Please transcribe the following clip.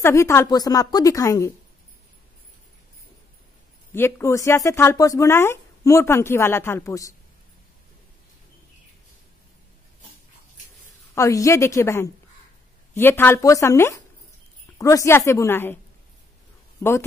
सभी थालपोश हम आपको दिखाएंगे। ये क्रोशिया से थालपोश बुना है, मोरपंखी वाला थालपोश। और ये देखिए बहन, ये थालपोश हमने क्रोशिया से बुना है, बहुत।